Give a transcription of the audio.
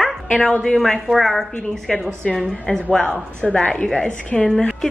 And I'll do my 4-hour feeding schedule soon as well, so that you guys can get